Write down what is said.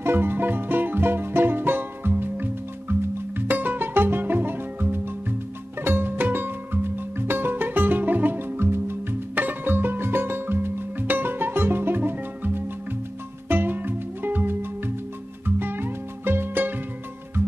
(no speech)